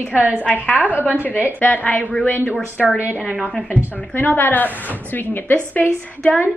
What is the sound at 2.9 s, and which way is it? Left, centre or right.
Speech, right.